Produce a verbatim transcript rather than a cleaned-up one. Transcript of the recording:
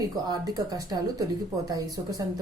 మీకు ఆర్థిక కష్టాలు తొలగిపోతాయి. సుఖ సంతో.